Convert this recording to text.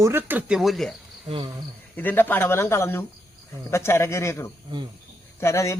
ഒരു കൃത്യവും ഇല്ല. ഇതിന്റെ പടവലം കളഞ്ഞു, ഇപ്പൊ ചര കയറിയേക്കണു. ചര.